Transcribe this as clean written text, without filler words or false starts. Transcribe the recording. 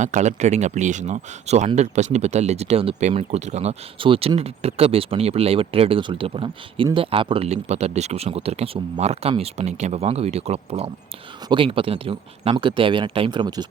Colour trading application தான். So 100% பார்த்தா லெஜிட்டாக வந்து பேமெண்ட் கொடுத்துருக்காங்க. ஸோ சின்ன ட்ரிக்கை பேஸ் பண்ணி எப்படி லைவாக ட்ரேடுன்னு சொல்லிட்டு போகிறேன். இந்த ஆப்போட லிங்க் பார்த்தா டிஸ்கிரிப்ஷன் கொடுத்துருக்கேன். ஸோ மறக்காமல் யூஸ் பண்ணிக்கேன். இப்போ வாங்க வீடியோக்குள்ளே போகலாம். ஓகே, இங்கே பார்த்தீங்கன்னா தெரியும், நமக்கு தேவையான டைம் ஃப்ரேமை சூஸ்.